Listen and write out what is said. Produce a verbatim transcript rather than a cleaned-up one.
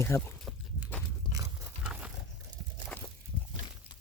ครับ